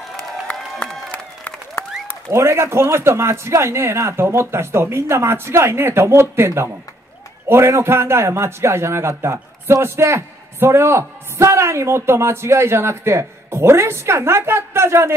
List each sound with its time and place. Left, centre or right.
0.5 s crowd: centre
1.1 s applause: left
2.2 s a man's voice: right